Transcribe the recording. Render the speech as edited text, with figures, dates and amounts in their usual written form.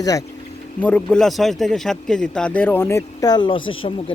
যায় মোরগগুলা 6 থেকে 7 কেজি, তাদের অনেকটা লসের সম্মুখীন।